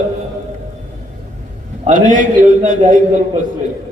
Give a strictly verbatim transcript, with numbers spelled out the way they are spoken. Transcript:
अनेक योजना जाहीर करून बसले.